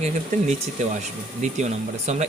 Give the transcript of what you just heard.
ক্ষেত্রে নিচেতেও আসবে দ্বিতীয় নম্বরে। সো আমরা